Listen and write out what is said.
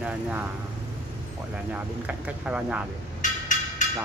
Nhà gọi là nhà bên cạnh cách 2-3 nhà rồi.